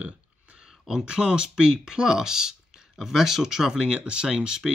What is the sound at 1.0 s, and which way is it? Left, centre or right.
Speech, right.